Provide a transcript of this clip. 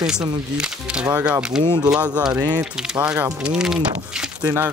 Pensa no Gui. Vagabundo, lazarento, vagabundo. Não tem nada.